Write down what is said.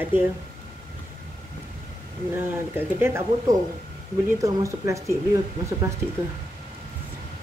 Ada. Nah, dekat kedai tak potong. Beli tu masuk plastik, beli masuk plastik tu.